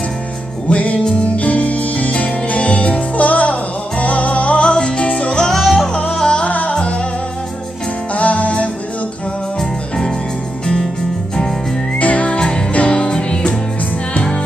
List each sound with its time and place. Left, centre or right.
0.7 s music: left
5.5 s music: centre
6.1 s music: centre
6.4 s music: left
8.1 s music: left
9.6 s music: centre
12.0 s music: left